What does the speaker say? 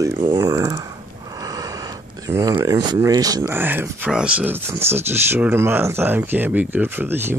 More. The amount of information I have processed in such a short amount of time can't be good for the human.